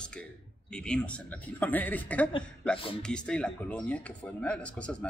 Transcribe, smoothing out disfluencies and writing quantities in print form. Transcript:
Que vivimos en Latinoamérica, la conquista y la colonia, que fue una de las cosas más